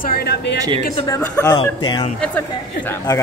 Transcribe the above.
Sorry, not me. I didn't get the memo. Oh, damn. It's okay. Damn. Okay.